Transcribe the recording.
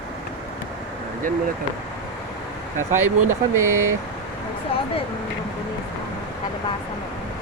Diyan muna tayo. Kakain muna kami. Sabi. Kalabasa mo.